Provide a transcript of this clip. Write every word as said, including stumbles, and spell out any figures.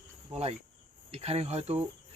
বলাই, এখানে হয়তো।